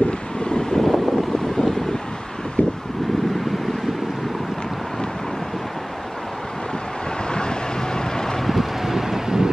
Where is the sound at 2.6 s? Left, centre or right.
Left.